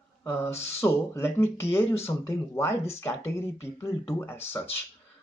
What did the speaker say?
So let me clear you something why this category people do as such.